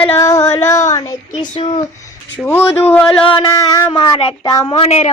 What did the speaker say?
হলো হলো অনেক কিছু, শুধু হলো না আমার একটা মনের।